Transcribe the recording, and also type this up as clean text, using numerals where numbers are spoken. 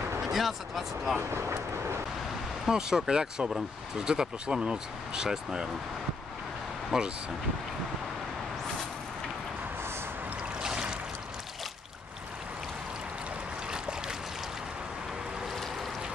11:22. Ну все, каяк собран. То есть где-то прошло минут 6, наверное. Может 7.